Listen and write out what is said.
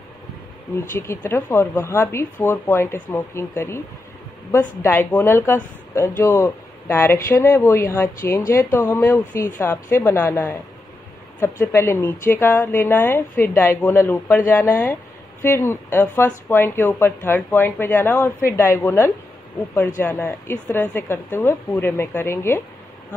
नीचे की तरफ, और वहाँ भी 4 पॉइंट स्मोकिंग करी। बस डायगोनल का जो डायरेक्शन है वो यहाँ चेंज है, तो हमें उसी हिसाब से बनाना है। सबसे पहले नीचे का लेना है, फिर डायगोनल ऊपर जाना है, फिर फर्स्ट पॉइंट के ऊपर थर्ड पॉइंट पे जाना है और फिर डायगोनल ऊपर जाना है। इस तरह से करते हुए पूरे में करेंगे।